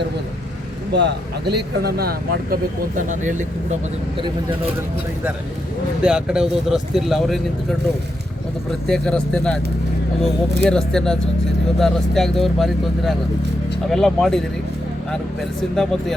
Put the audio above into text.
ಇರ್ಬೋದು, ತುಂಬ ಅಗಲೀಕರಣನ ಮಾಡ್ಕೋಬೇಕು ಅಂತ ನಾನು ಹೇಳಲಿಕ್ಕೂ ಕೂಡ ಬಂದಿದ್ದೀನಿ. ಕರಿಮಂಜಣ್ಣವರಲ್ಲಿ ಕೂಡ ಇದ್ದಾರೆ. ಹಿಂದೆ ಆ ಕಡೆ ಹೋದೋದು ರಸ್ತೆ ಇಲ್ಲ, ಅವರೇ ನಿಂತ್ಕೊಂಡು ಒಂದು ಪ್ರತ್ಯೇಕ ರಸ್ತೆನ, ಒಂದು ಒಪ್ಪಿಗೆ ರಸ್ತೆನ ಸೂಚಿಸಿದ್ರು. ಇವತ್ತು ಆ ರಸ್ತೆ ಆಗದವ್ರು ಭಾರಿ ತೊಂದರೆ ಆಗೋದು. ಅವೆಲ್ಲ ಮಾಡಿದಿರಿ. ನಾನು ಬೆಲೆಸಿಂದ ಮತ್ತು.